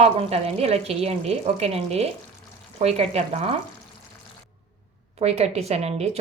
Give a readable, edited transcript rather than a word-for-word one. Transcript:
బాగుంటుందండి. ఇలా చెయ్యండి. ఓకేనండి, పొయ్యి కట్టేద్దాం. పొయ్యి కట్టేసానండి.